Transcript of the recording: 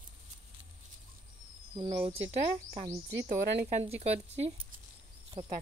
ମୁଁ ନେଉଛି ଏଟା କାଞ୍ଜି, ତୋରାଣୀ କାଞ୍ଜି କରିଛି ତ।